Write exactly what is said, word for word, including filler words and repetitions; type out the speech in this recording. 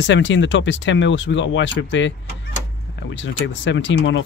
seventeen, the top is ten mil, so we got a Y strip there. Uh, we're just gonna take the seventeen one off.